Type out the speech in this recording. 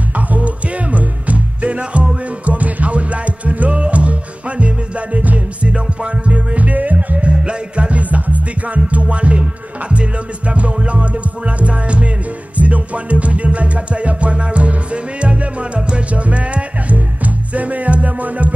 I owe him, then I owe him coming. I would like to know. My name is Daddy Jim, sit down pon the rhythm like a lizard stick onto a limb. I tell you, Mr. Brown, Lord, him full of timing. Sit down pon the rhythm like a tire pon a rim. Say me have them under pressure, man. Say me have them under pressure.